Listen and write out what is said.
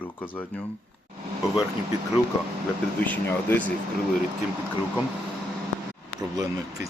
Крилка заднього. Поверхню підкрилка для підвищення адгезії вкрили рідким підкрилком. Проблеми.